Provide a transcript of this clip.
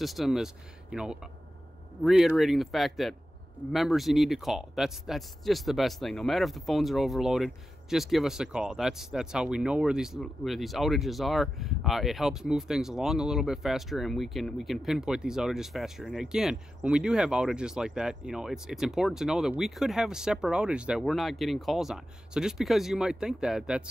System is, you know, reiterating the fact that members, you need to call. That's just the best thing. No matter if the phones are overloaded, just give us a call. That's how we know where these outages are. It helps move things along a little bit faster, and we can pinpoint these outages faster. And again, when we do have outages like that, you know, it's important to know that we could have a separate outage that we're not getting calls on. So just because you might think that, that's